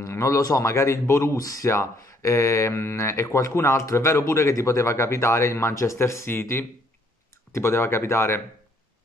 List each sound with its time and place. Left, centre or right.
0.0 s speech: left